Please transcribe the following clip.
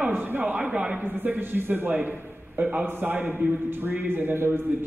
No, I got it, because the second she said, like, outside and be with the trees, and then there was the